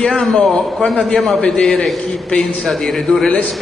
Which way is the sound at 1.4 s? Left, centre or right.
Left.